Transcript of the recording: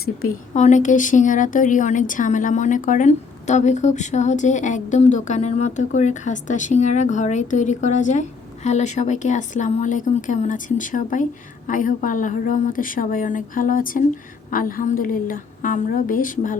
Recipe. অনেকে সিঙ্গারা তৈরি অনেক ঝামেলা মনে করেন, তবে খুব সহজে একদম দোকানের মতো করে খাস্তা সিঙ্গারা ঘরেই তৈরি করা যায়। হ্যালো সবাইকে, আসসালামু আলাইকুম। কেমন আছেন সবাই? I hope আল্লাহর রহমতে সবাই অনেক ভালো আছেন। আলহামদুলিল্লাহ, আমরাও বেশ ভালো।